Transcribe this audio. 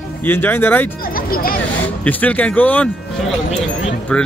You enjoying the ride? You still can go on? Brilliant.